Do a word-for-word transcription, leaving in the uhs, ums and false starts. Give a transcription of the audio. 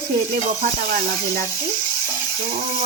છે એટલે બફાતા વાર નથી લાગતી. તો.